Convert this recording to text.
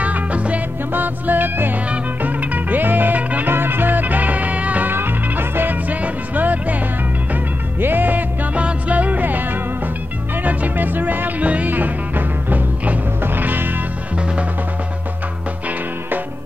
I said, come on, slow down. Yeah, come on, slow down. I said, Sandy, slow down. Yeah, come on, slow down. Ain't don't you mess around me.